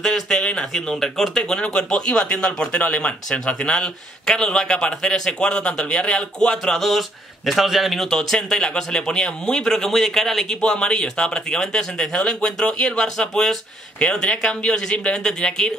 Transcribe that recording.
Ter Stegen haciendo un recorte con el cuerpo y batiendo al portero alemán. Sensacional Carlos Bacca para hacer ese cuarto tanto el Villarreal, 4-2. Estamos ya en el minuto 80 y la cosa le ponía muy pero que muy de cara al equipo amarillo. Estaba prácticamente sentenciado el encuentro y el Barça pues que ya no tenía cambios y simplemente tenía que ir